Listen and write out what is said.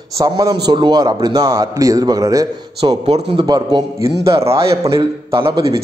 சம்மதம் சொல்லுவார் அப்படின்னு தான் அட்லி எதிர்பார்க்குறாரு. ஸோ பொறுத்து பார்ப்போம் இந்த ராயப்பனில் தளபதி விஜய்.